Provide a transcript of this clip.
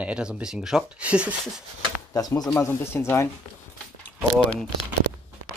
Eltern so ein bisschen geschockt. Das muss immer so ein bisschen sein. Und